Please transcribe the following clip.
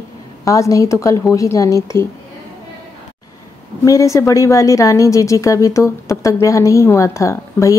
आज नहीं तो कल हो ही जानी थी। मेरे से बड़ी वाली रानी जीजी का भी तो तब तक ब्याह नहीं हुआ था। भैया।